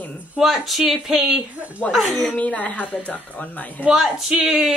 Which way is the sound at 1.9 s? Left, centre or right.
Centre.